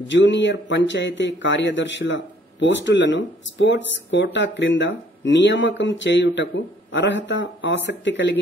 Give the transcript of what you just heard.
Junior panchayat కార్యదర్శుల పోస్టులను sports quota క్రింద నియామకం చేయుటకు అర్హత ఆసక్తి కలిగిన.